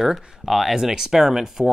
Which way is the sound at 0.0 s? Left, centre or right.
Centre.